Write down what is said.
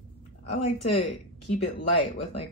I like to keep it light with like